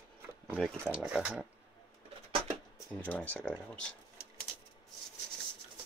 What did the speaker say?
Voy a quitar la caja y lo voy a sacar de la bolsa.